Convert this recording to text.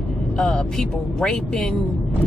People raping.